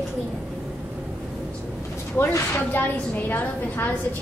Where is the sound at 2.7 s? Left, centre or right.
Left.